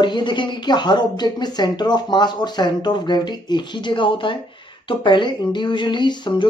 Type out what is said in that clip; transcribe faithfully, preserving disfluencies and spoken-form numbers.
और ये देखेंगे कि हर ऑब्जेक्ट में centre of mass और centre of gravity एक ही जगह होता है। तो पहले इंडिविजुअली समझो।